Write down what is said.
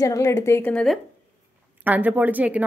general എടുത്തേക്കുന്നത് anthropology,